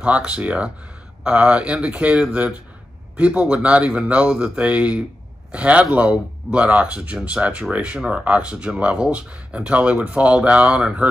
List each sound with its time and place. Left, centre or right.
0.0 s speech: centre